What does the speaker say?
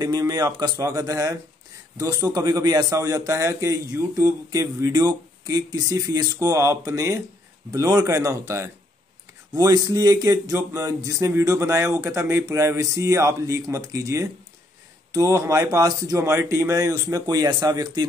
में आपका स्वागत है। दोस्तों, कभी कभी ऐसा हो जाता है कि YouTube के वीडियो के किसी फेस को आपने ब्लर करना होता है। वो इसलिए कि जो जिसने वीडियो बनाया वो कहता है मेरी प्राइवेसी आप लीक मत कीजिए। तो हमारे पास जो हमारी टीम है उसमें कोई ऐसा व्यक्ति